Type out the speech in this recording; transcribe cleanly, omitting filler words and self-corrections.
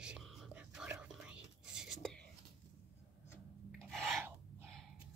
Photo of my sister.